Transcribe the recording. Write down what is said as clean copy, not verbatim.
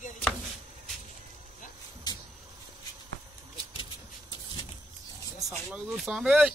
చల్లగా చూడు స్వామి.